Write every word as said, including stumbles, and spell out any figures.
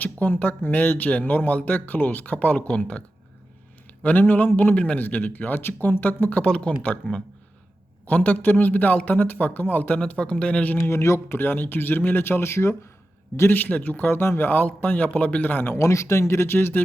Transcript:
Açık kontak, N C normalde close, kapalı kontak. Önemli olan bunu bilmeniz gerekiyor. Açık kontak mı, kapalı kontak mı? Kontaktörümüz bir de alternatif akım. Alternatif akımda enerjinin yönü yoktur. Yani iki yüz yirmi ile çalışıyor. Girişler yukarıdan ve alttan yapılabilir. Hani on üçten gireceğiz diye.